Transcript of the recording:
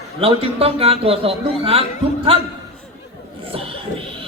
เราจึงต้องการตรวจสอบลูกค้าทุกท่าน